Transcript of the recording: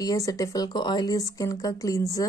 ये सेटाफिल का oily skin का क्लींजर।